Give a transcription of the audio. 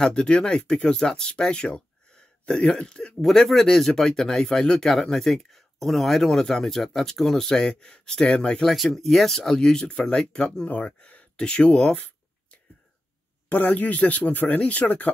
Had to do a knife because that's special. You know, whatever it is about the knife, I look at it and I think, oh no, I don't want to damage that. That's going to stay in my collection. Yes, I'll use it for light cutting or to show off, but I'll use this one for any sort of cut.